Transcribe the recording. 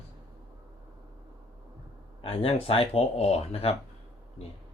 ยังสายพออนะครับ นี่